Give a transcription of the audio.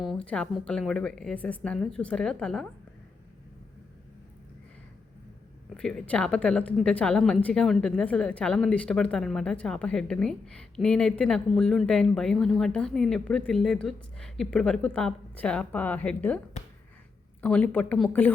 చేప ముక్కలను కూడా వేసేస్తున్నాను. చూసారుగా తల, చేప తల తింటే చాలా మంచిగా ఉంటుంది. అసలు చాలామంది ఇష్టపడతారనమాట చేప హెడ్ని. నేనైతే నాకు ముళ్ళు ఉంటాయని భయం అనమాట. నేను ఎప్పుడూ తినలేదు ఇప్పటి వరకు చేప హెడ్, ఓన్లీ పొట్ట ముక్కలు.